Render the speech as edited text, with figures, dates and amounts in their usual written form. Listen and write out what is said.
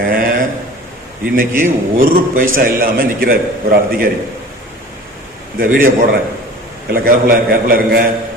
இன்னைக்கு ஒரு பைசா இல்லாம நிக்கிறார் ஒரு அதிகாரி. இந்த வீடியோ போடுறேன், எல்லாம் கேர்ஃபுல்லா இருங்க.